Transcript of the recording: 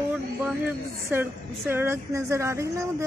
और बाहर सड़क नज़र आ रही है ना उधर।